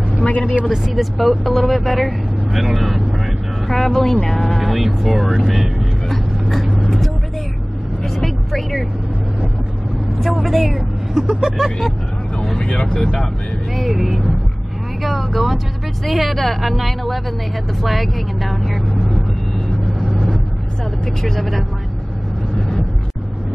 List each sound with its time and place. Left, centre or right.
0.2 s a woman's voice: left
0.7 s speech: centre
3.6 s speech: centre
4.6 s speech: centre
6.4 s vehicle: centre
8.0 s vehicle: centre
10.4 s speech: centre
12.6 s speech: left
13.7 s speech: centre
21.2 s speech: centre